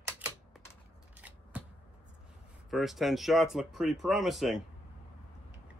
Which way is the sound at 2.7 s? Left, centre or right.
Centre.